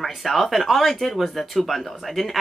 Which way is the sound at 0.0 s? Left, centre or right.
Centre.